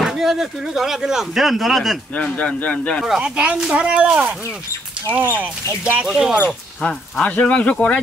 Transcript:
আমি এই যে চুলি ধরা দিলাম। দেন ধরা দেন। দেন দেন দেন দেন। দেন ধরালো। হ্যাঁ, হ্যাঁ, হাঁসের মাংস করাই।